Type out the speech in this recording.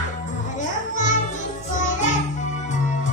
Arım.